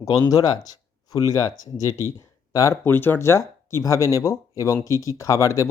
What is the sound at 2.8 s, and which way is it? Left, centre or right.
Speech, left.